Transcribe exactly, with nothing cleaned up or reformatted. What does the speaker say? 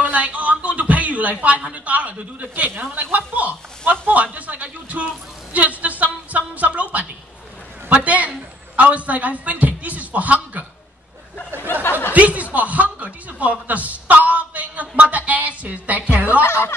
Were like, oh, I'm going to pay you like five hundred dollars to do the gig. And I'm like, what for? What for? I'm just like a YouTube, just, just some, some, some nobody. But then I was like, I'm thinking, this is for hunger. This is for hunger. This is for the starving mother asses that cannot.